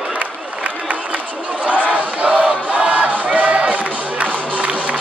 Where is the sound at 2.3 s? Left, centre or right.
Right.